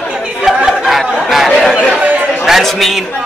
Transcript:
At Dance Me.